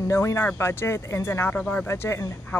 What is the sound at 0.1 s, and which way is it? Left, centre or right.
A woman's voice, left.